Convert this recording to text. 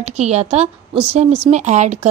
किया था उसे हम इसमें ऐड कर।